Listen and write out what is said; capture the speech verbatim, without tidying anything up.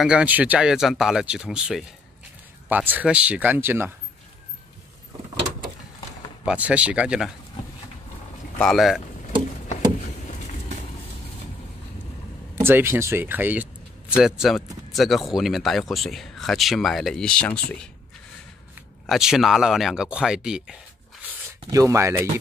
刚刚去加油站打了几桶水，把车洗干净了，把车洗干净了，打了这一瓶水，还有这这这个壶里面打一壶水，还去买了一箱水，还去拿了两个快递，又买了一。